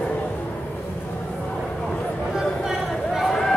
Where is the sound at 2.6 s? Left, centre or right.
Centre.